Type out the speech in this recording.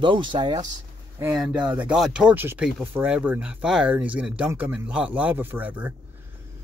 Ass, and that God tortures people forever in fire, and he's going to dunk them in hot lava forever.